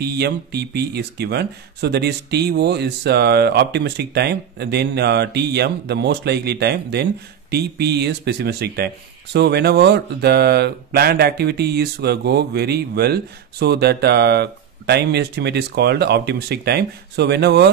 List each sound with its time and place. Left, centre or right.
0.0 s speech: right